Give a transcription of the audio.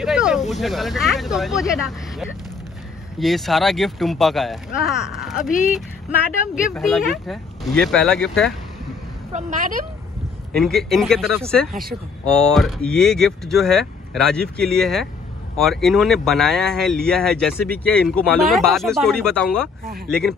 একদম বোঝে না। ये सारा गिफ्ट टुम्पा का है। अभी मैडम गिफ्ट दी है। ये पहला गिफ्ट है फ्रॉम मैडम इनके तरफ से। और ये गिफ्ट जो है राजीव के लिए है और इन्होंने बनाया है, लिया है, जैसे भी किया इनको मालूम है, बाद में स्टोरी बताऊंगा। लेकिन।